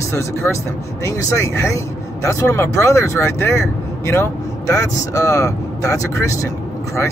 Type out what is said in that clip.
those that curse them. Then you say, hey, that's one of my brothers right there. You know, that's a Christian. Christ.